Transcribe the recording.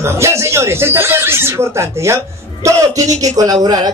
Ya, señores, esta parte es importante, ¿ya? Todos tienen que colaborar.